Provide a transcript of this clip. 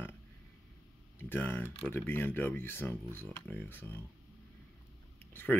Done, but the BMW symbol's up there, so it's pretty.